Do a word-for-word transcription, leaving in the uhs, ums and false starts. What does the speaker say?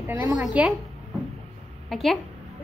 ¿Tenemos a quién? ¿A quién?